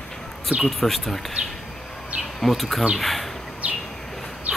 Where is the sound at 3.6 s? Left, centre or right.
Right.